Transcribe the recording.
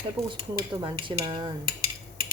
해보고 싶은 것도 많지만.